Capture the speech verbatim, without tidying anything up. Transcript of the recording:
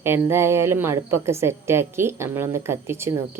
എന്തായാലും അടുപ്പൊക്കെ സെറ്റാക്കി നമ്മളൊന്ന് കത്തിച്ച് നോക്കി.